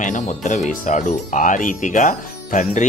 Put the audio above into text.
ముద్ర వేశాడు. ఆ రీతిగా తండ్రి.